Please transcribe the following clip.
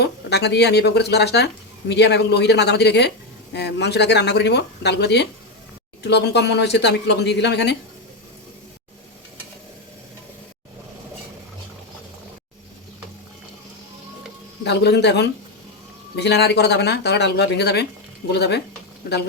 ঢাকনা দিয়ে আমি এভাবে করে চুলার আঁচটা মিডিয়াম এবং লো হিটের মাঝামাঝি রেখে মাংসটাকে রান্না করে নিব ডালগুলো দিয়ে। একটু লবণ কম মনে হয়েছে, তো আমি একটু লবণ দিয়ে দিলাম এখানে। ডালগুলো কিন্তু এখন বেশি নাড়ানাড়ি করা যাবে না, তাহলে ডালগুলো ভেঙে যাবে, গলে যাবে। ডালগুলো।